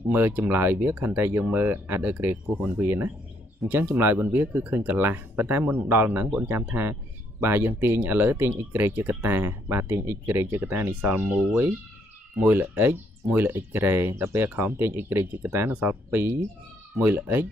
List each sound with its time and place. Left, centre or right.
0.1 s speech: right